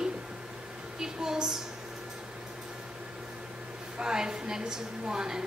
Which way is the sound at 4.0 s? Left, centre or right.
Centre.